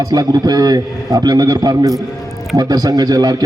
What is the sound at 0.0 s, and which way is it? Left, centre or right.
A man's voice, right.